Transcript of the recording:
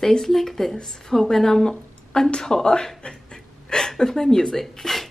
Stays like this for when I'm on tour with my music.